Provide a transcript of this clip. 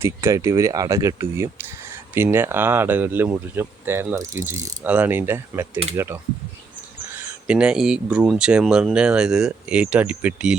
തിക്കായിട്ട് ഇവർ അട കെട്ടുകയും പിന്നെ ആ അടകളിൽ മുഴുവനും തേൻ നിറയ്ക്കുകയും ചെയ്യും. അതാണ് ഇതിന്റെ മെത്തേഡ് കേട്ടോ. പിന്നെ ഈ ബ്രൂൺ ചേമ്പറിന്റെ, അതായത് ഏറ്റവും അടിപ്പെട്ടിയിൽ.